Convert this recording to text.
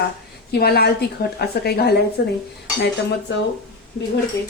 किंवा लाल तिखट असं काही घालायचं नाही, नाहीतर मग चव बिघडते.